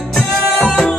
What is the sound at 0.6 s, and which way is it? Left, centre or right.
Music, centre.